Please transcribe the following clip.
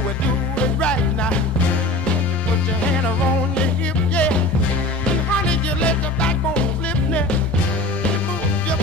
Do it right now. You put your hand on your hip, yeah. And honey, you let the backbone slip now. You move your